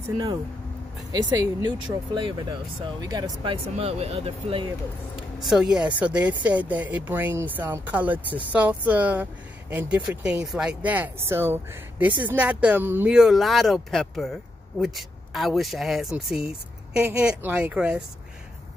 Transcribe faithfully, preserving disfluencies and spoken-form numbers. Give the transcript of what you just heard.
To know. It's a neutral flavor though, so we gotta spice them up with other flavors. So yeah, so they said that it brings um, color to salsa and different things like that. So this is not the Mulato pepper, which I wish I had some seeds. Hint, hint, Lion Crest.